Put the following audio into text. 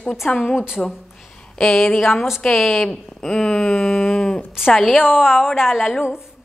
Escuchan mucho. Digamos que salió ahora a la luz.